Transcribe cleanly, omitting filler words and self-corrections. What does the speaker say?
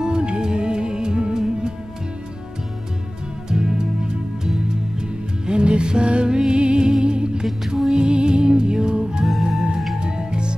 Morning. And if I read between your words,